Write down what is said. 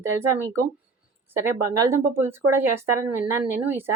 తెలుసా మీకు? సరే, బంగాళదుంప పులుసు కూడా చేస్తారని విన్నాను నేను. ఈసారి.